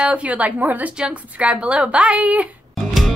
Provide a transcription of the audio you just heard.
If you would like more of this junk, subscribe below. Bye!